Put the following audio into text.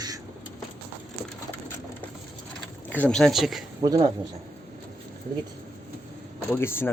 Kızım sen çık. Burada ne yapıyorsun sen? Hadi git. O gitsin.